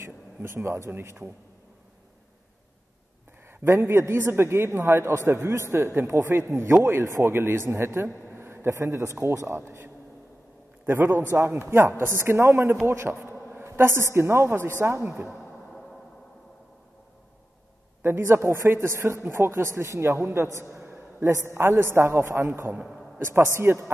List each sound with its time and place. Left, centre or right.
0.0 s a man's voice: right
3.4 s a man's voice: right
10.9 s a man's voice: right
18.0 s a man's voice: right
20.6 s a sound: right
21.5 s a man's voice: right